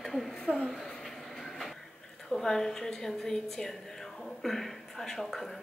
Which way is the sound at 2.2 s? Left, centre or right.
Centre.